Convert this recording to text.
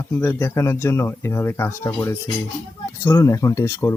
আপনাদের দেখানোর জন্য এভাবে কাজটা করেছি। চলুন এখন টেস্ট করব।